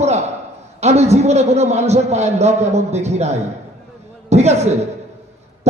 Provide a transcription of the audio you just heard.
আমি জীবনে কোনো মানুষের পায়ের নখ এমন দেখি নাই, ঠিক আছে?